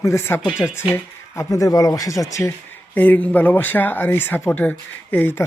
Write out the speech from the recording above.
আপনাদের সাপোর্ট চাচ্ছে, আপনাদের ভালোবাসা চাচ্ছে। এই ভালোবাসা আর এই সাপোর্টের এই।